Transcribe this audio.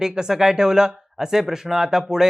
कसं काय ठेवलं, असे प्रश्न आता पुढे.